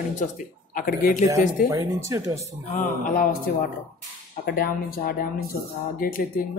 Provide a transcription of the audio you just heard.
నుంచి వస్తాయి. అక్కడ గేట్లు ఎత్తేస్తే పైనుంచి అటు వస్తుంది. అలా వస్తాయి వాటర్. అక్కడ డ్యామ్ నుంచి, ఆ డ్యామ్ నుంచి ఆ గేట్లు ఎత్తే.